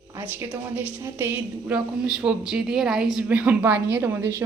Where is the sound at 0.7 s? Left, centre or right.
Right.